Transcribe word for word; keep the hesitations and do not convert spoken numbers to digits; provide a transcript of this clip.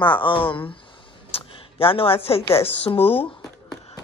My, um, y'all know I take that smooth.